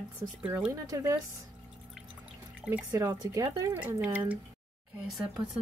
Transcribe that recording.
Some spirulina to this. Mix it all together and then, okay, so I put some